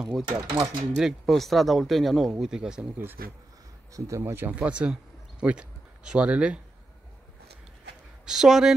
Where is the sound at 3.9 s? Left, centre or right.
Right.